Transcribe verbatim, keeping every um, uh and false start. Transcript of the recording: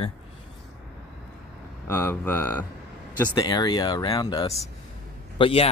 Of uh, just the area around us. But yeah.